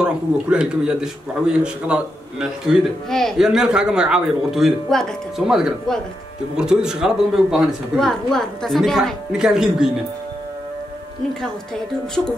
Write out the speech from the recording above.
Horaan ku waa kula halgamaya dee, waxa weeye shaqada madaxtooyada ayaan meel kaaga magacaabaya boqortooyada. Waa garta. Soo maad garan? Waa garta. Dee boqortooyadu shaqaalo badan bay u baahanaysaa kulli. Waa taasaan beenahay. Ninka halkeenu geynaa? Ninkaa horta shuqul.